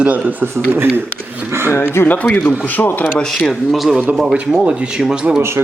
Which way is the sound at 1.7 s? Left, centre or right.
Left.